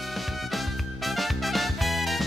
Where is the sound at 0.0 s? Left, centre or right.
Centre.